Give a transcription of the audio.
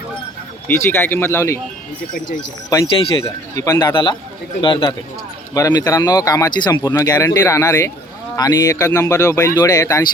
हिची काय किंमत लावली? हिचे 85. 85,000. ही पण दाताला करदात आहे. बरं मित्रांनो, कामाची संपूर्ण गॅरंटी राहणार आहे आणि एकच नंबर बैल जोडे आहेत आणि.